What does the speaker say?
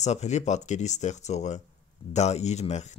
Սարսափելի պատկերի ստեղծողը։ Դա իր մեղքն։